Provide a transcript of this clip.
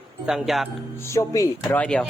สั่งจาก Shopee 100 เดียว